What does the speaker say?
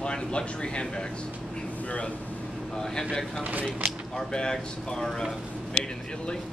Line of luxury handbags. We're a handbag company. Our bags are made in Italy.